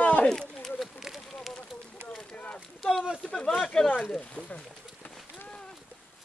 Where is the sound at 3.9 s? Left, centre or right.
Left.